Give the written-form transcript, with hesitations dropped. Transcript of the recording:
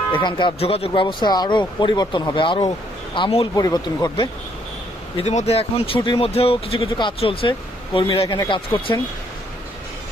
এখানকার যোগাযোগ ব্যবস্থা আরও পরিবর্তন হবে, আরও আমূল পরিবর্তন ঘটবে। ইতিমধ্যে এখন ছুটির মধ্যেও কিছু কিছু কাজ চলছে, কর্মীরা এখানে কাজ করছেন।